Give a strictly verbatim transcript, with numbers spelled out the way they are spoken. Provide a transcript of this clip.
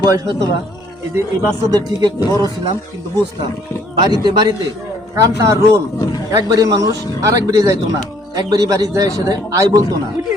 বয়স হয়তো বা এই যে এই বাচ্চাদের ঠিক একটু বড় ছিলাম, কিন্তু বুঝতাম বাড়িতে বাড়িতে কান্নার রোল, একবারই মানুষ আর একবারই যাইতো না, একবারই বাড়ি যায় সেটা আই বলতো না।